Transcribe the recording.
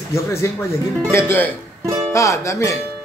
Yo crecí en Guayaquil. ¿Qué tú es? Ah, también.